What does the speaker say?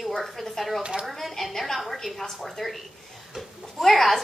Work for the federal government, and they're not working past 4:30. Whereas